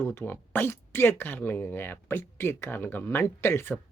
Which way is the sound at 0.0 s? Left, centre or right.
Left.